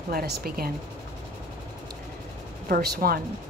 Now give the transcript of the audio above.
Let us begin. Verse 1.